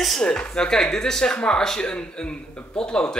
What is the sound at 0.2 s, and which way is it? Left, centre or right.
Speech, centre.